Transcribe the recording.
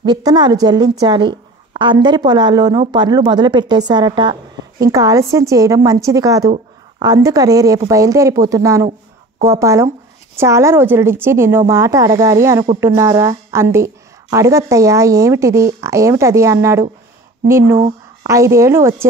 విత్తనాలు జల్లించాలి. అందరి పొలాల్లోనూ పనులు మొదలు పెట్టేశారట. ఇంకా ఆలస్యం చేయడం మంచిది కాదు. అందుకనే రేపు బయలుదేరిపోతున్నాను. గోపాలం, చాలా రోజుల నుంచి నిన్నో మాట అడగాలి అనుకుంటున్నారా అంది. అడుగత్తయ్యా, ఏమిటది అన్నాడు. నిన్ను 5 ఏళ్ళు వచ్చే